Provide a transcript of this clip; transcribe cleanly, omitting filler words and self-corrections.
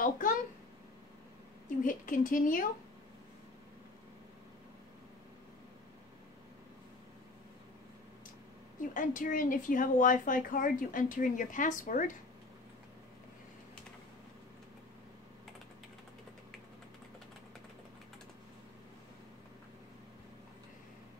Welcome. You hit continue. You enter in, if you have a Wi-Fi card, you enter in your password.